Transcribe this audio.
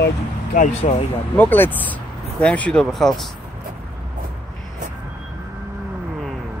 კაი, всё, ეგ არის. მოკლედ, დაემშვიდობე ხალხს.